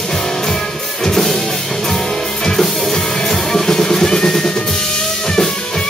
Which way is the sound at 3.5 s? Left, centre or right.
Centre.